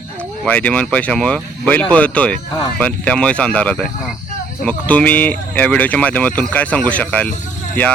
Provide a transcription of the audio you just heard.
वायदेमान पैशामुळं बैल पळतोय, पण त्यामुळेच अंधारात आहे. मग तुम्ही या व्हिडिओच्या माध्यमातून काय सांगू शकाल या?